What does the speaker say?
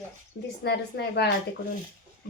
दिसणारच नाही बाळा तिकडून.